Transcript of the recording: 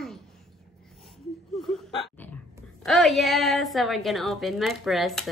There. Oh yes, so we're gonna open my present.